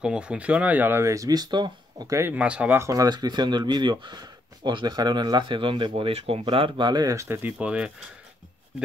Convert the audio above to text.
Cómo funciona, ya lo habéis visto, ¿ok? Más abajo en la descripción del vídeo os dejaré un enlace donde podéis comprar, ¿vale? Este tipo de